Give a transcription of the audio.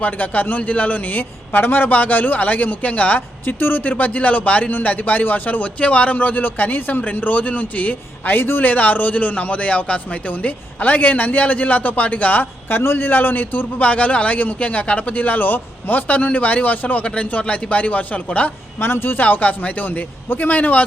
పాటుగా కర్నూలు జిల్లాలోని పడమర భాగాలు, అలాగే ముఖ్యంగా చిత్తూరు, తిరుపతి జిల్లాలో భారీ నుండి అతి భారీ వర్షాలు వచ్చే వారం రోజుల్లో కనీసం 2 రోజుల నుంచి 5 లేదా 6 రోజులు నమోదయ్యే అవకాశం అయితే ఉంది. అలాగే నంద్యాల జిల్లాతో పాటుగా కర్నూలు జిల్లాలోని తూర్పు భాగాలు, అలాగే ముఖ్యంగా కడప జిల్లాలో మోస్తరు నుండి భారీ వర్షాలు, 1-2 చోట్ల అతి భారీ వర్షాలు కూడా మనం చూసే అవకాశం అయితే ఉంది. ముఖ్యమైన